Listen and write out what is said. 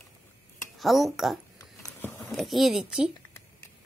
হালকা দেখিয়ে দিচ্ছি।